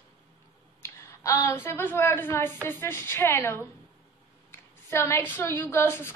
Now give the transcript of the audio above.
Simba's World is my sister's channel. So make sure you go subscribe.